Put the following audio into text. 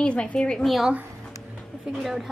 Is my favorite meal. I figured I would